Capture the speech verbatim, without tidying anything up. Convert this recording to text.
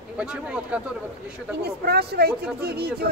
Почему вот который вот еще И не спрашивайте, где видео.